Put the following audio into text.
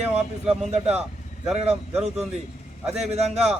ఆఫీసుల ముందట జరగడం జరుగుతుంది. అదేవిధంగా.